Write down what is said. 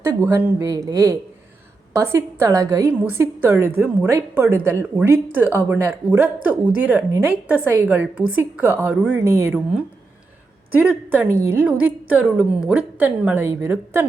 குகன்வேலே. பசித்தலகை முசித்தழுது முறைப்படுதல் ஒழித்து அவுணர் உரத்து உதிர நினைத்தசைகள் புசிக்க அருள் நேரும் திருத்தணியில் உதித்தருளும் ஒருத்தன் மலை விருத்தன்.